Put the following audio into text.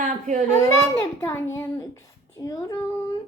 Ne yapıyorum? Ben de bir tane yemek istiyorum.